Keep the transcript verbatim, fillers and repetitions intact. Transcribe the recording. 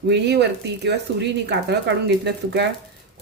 विळीवरती किंवा सुरीनी कातळं काढून घेतलं सुक्या.